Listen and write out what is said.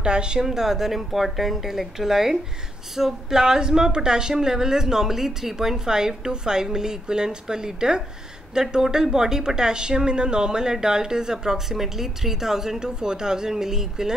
Potassium, the other important electrolyte. So plasma potassium level is normally 3.5 to 5 milliequivalents per liter. The total body potassium in a normal adult is approximately 3000 to 4000 milliequivalents.